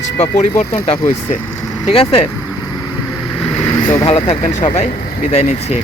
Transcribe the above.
বা পরিবর্তনটা হয়েছে, ঠিক আছে? তো ভালো থাকবেন সবাই, বিদায় নিচ্ছি।